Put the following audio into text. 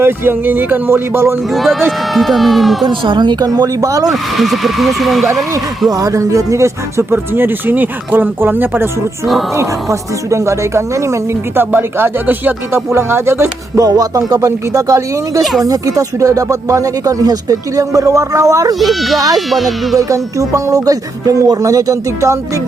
Guys, yang ini ikan moli balon juga guys. Kita menemukan sarang ikan moli balon. Ini sepertinya sudah nggak ada nih. Wah, dan lihat nih guys, sepertinya di sini kolam-kolamnya pada surut-surut nih. Pasti sudah nggak ada ikannya nih. Mending kita balik aja guys ya, kita pulang aja guys. Bawa tangkapan kita kali ini guys. Soalnya kita sudah dapat banyak ikan hias kecil yang berwarna-warni guys. Banyak juga ikan cupang loh guys, yang warnanya cantik-cantik.